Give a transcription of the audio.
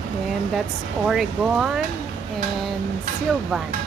And that's Oregon and Sylvan.